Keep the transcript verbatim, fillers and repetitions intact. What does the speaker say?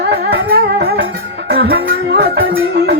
আমার মতো।